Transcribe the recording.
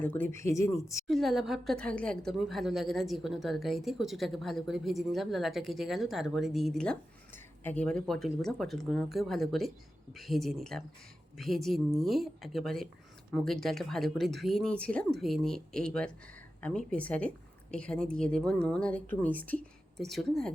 করে ভেজে নিচ্ছি। লালা ভাবটা থাকলে একদমই ভালো লাগে না যে কোনো তরকারিতে। কচুটাকে ভালো করে ভেজে নিলাম, লালাটা কেটে গেল। তারপরে দিয়ে দিলাম একেবারে পটলগুলোকেও ভালো করে ভেজে নিলাম। ভেজে নিয়ে একেবারে মুগের ডালটা ভালো করে ধুয়ে নিয়েছিলাম। ধুয়ে নিয়ে এইবার আমি প্রেসারে এখানে দিয়ে দেবো নুন আর একটু মিষ্টি। তো চলুন।